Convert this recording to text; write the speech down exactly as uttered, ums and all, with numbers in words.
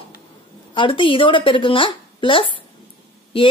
அடுத்து இதோட பெருக்குங்க, பிளஸ்.